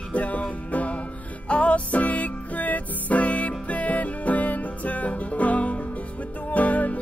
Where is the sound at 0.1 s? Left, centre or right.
Left.